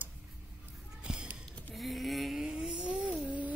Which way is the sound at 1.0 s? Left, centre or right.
Centre.